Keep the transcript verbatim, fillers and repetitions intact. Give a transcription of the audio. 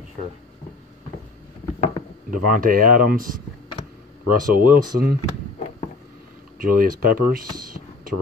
Sure. Davante Adams, Russell Wilson, Julius Peppers,